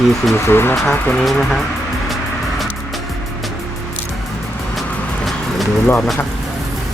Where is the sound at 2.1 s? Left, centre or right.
Centre.